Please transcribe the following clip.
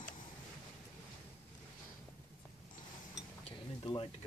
Okay, I need the light to go.